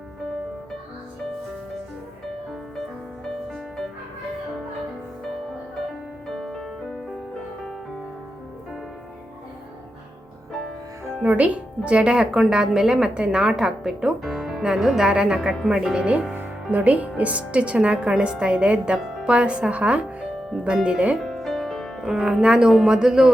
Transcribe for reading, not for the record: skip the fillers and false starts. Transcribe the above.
ನೋಡಿ, ಜಡೆ ಹಾಕ್ಕೊಂಡಾದಮೇಲೆ ಮತ್ತೆ ನಾಟ್ ಹಾಕಿಬಿಟ್ಟು ನಾನು ದಾರಾನ ಕಟ್ ಮಾಡಿದ್ದೀನಿ. ನೋಡಿ, ಎಷ್ಟು ಚೆನ್ನಾಗಿ ಕಾಣಿಸ್ತಾ ಇದೆ, ದಪ್ಪ ಸಹ ಬಂದಿದೆ. ನಾನು ಮೊದಲು.